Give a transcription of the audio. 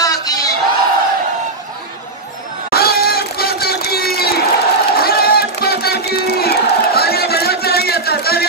की, भारत माता की, भारत माता की। तालियां बजाते रहिए, तालियां।